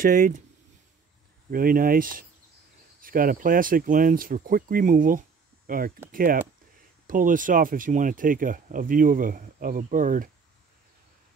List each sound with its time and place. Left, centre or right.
0.0 s speech: right
1.5 s speech: right
7.1 s speech: right